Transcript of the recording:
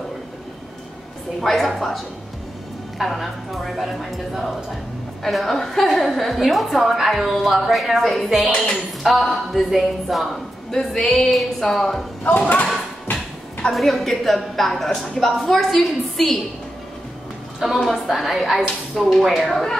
Why is that flashing? I don't know. Don't worry about it. Mine does that all the time. I know. You know what song I love right now? Zayn. Zayn. Oh, the Zayn song. The Zayn song. Oh, guys. I'm going to go get the bag that I was talking about before so you can see. I'm almost done. I swear.